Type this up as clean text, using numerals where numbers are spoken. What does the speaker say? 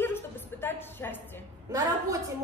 Чтобы испытать счастье. На работе.